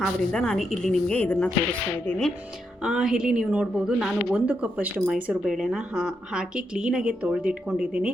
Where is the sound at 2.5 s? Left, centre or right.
Centre.